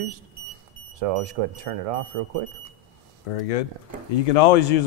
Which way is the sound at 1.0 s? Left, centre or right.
Right.